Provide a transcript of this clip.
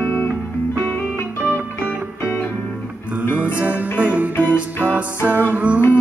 The lords and ladies pass a room.